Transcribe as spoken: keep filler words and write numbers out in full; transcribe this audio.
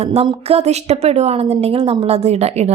നമുക്ക് അത് ഇഷ്ടപ്പെടുവാണെന്നുണ്ടെങ്കിൽ നമ്മളത് ഇട ഇട.